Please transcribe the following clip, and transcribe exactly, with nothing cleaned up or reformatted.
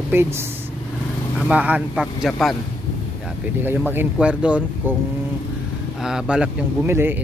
Page Ama Unpack Japan. Yan, pwede kayo mag-inquire doon kung uh, balak nyong bumili.